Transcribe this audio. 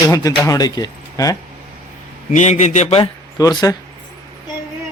ತಿಂತ ನೋಡಕ್ಕೆ. ಹಾಂ, ನೀ ಹೆಂಗೆ ತಿಂತೀಯಪ್ಪ? ತೋರ್ಸ.